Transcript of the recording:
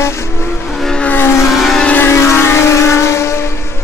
(no speech)